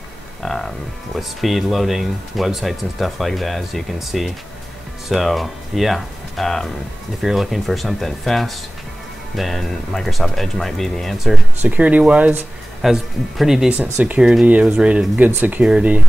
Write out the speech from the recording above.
With speed loading websites and stuff like that, as you can see. So yeah, if you're looking for something fast, then Microsoft Edge might be the answer. Security-wise, has pretty decent security. It was rated good security.